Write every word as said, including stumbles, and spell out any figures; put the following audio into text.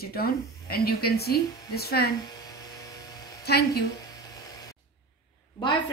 It on and you can see this fan. Thank you. Bye.